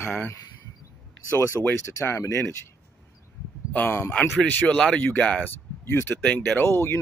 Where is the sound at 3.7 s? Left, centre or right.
Left.